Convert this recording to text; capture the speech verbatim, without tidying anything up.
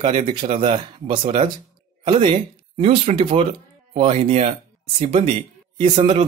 ಕಾರ್ಯಾಧ್ಯಕ್ಷರಾದ ಬಸವರಾಜ್, ಅಲ್ಲದೆ news twenty four ವಾಹಿನಿಯ ಸಿಬ್ಬಂದಿ ಈ ಸಂದರ್ಭದಲ್ಲಿ.